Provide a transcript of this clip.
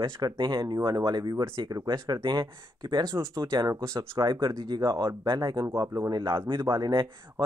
Request करते हैं, new आने वाले व्यूअर से एक रिक्वेस्ट करते हैं कि प्यारे दोस्तों चैनल को सब्सक्राइब कर दीजिएगा और बेल आइकन को आप लोगों ने लाजमी दबा लेना है। और।